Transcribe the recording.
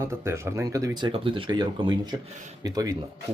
Теж гарненька, дивіться, яка плиточка є, рукомийничок. Відповідно,